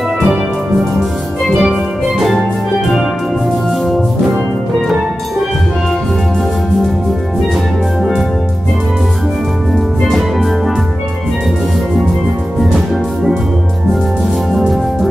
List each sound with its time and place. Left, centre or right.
1.4 s music: centre
8.0 s music: centre
10.0 s music: centre
14.5 s music: centre